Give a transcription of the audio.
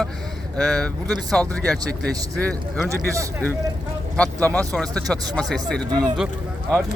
Burada bir saldırı gerçekleşti. Önce bir patlama, sonrasında çatışma sesleri duyuldu. Ardından